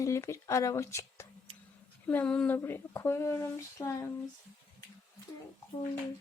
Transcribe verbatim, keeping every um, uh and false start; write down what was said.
Bir araba çıktı. Hemen bunu da buraya koyuyorum slime'ımızı. Koyuyorum.